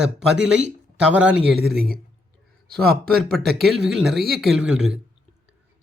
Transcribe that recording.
பதிலை தவறாக நீங்கள் எழுதிருந்தீங்க. ஸோ அப்பேற்பட்ட கேள்விகள் நிறைய கேள்விகள் இருக்குது.